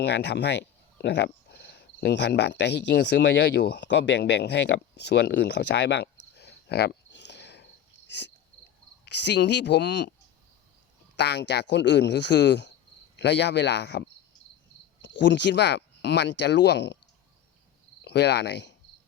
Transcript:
งานทำให้นะครับ 1,000 บาท แต่ที่จริงซื้อมาเยอะอยู่ ก็แบ่งๆให้กับส่วนอื่นเขาใช้บ้าง นะครับ สิ่งที่ผม ต่างจากคนอื่นก็คือ ระยะเวลาครับ คุณคิดว่ามันจะล่วง เวลาไหน